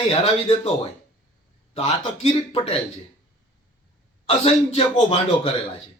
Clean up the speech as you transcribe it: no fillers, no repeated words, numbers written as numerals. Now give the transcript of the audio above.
હરાવી દેતો હોય તો આ તો કિરીટ પટેલ છે, અસંખ્ય કૌભાંડો કરેલા છે.